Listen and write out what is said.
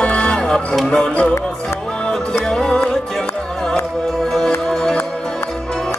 Που 'ν' όλο φωτιά και λάβρα.